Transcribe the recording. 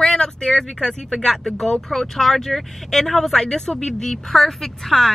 Ran upstairs because he forgot the GoPro charger, and I was like, this will be the perfect time.